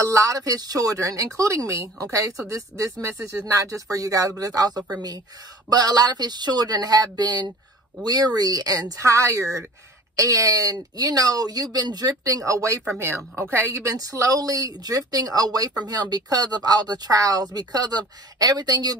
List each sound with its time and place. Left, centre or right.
0.0 s speech: right
13.0 s speech: right
13.8 s speech: right